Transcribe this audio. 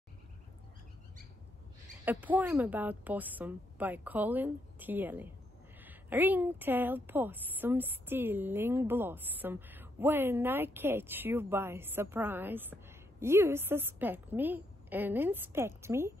A poem about possum by Colin Tielli. Ring-tailed possum stealing blossom, when I catch you by surprise, you suspect me and inspect me.